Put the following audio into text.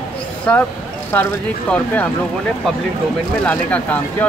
सब सार्वजनिक तौर पे हम लोगों ने पब्लिक डोमेन में लाने का काम किया।